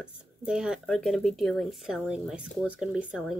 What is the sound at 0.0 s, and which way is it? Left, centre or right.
Speech, centre.